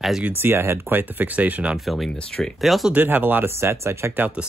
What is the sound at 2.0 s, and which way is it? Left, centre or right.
Speech, centre.